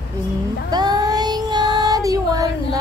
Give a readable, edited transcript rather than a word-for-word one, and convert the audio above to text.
Intay nga diwan.